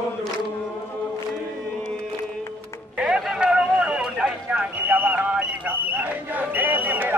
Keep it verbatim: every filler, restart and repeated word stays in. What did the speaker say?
Teza imbere Uburundi, ari Inyange yabahaye inka. Teza imbere.